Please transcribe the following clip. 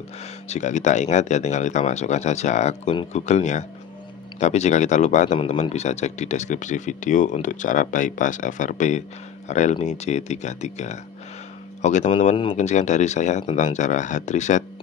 Jika kita ingat ya tinggal kita masukkan saja akun Google-nya. Tapi jika kita lupa, teman-teman bisa cek di deskripsi video untuk cara bypass FRP Realme C33. Oke teman-teman, mungkin sekian dari saya tentang cara hard reset.